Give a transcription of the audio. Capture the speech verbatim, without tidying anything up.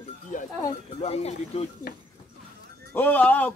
O.